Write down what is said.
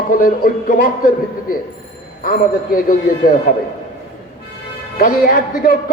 সকলের ঐক্যমত্যের ভিত্তিতে আমাদেরকে এগিয়ে যেতে হবে। কাজে একদিকে ঐক্য।